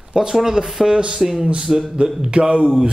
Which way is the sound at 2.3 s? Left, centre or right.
Right.